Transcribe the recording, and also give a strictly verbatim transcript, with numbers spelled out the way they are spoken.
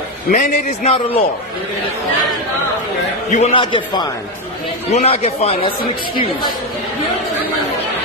Mandate is not a law. You will not get fined. You will not get fined. That's an excuse.